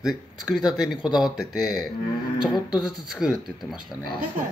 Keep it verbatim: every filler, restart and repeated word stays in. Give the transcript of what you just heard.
で、作りたてにこだわってて、ちょこっとずつ作るって言ってましたね。だから。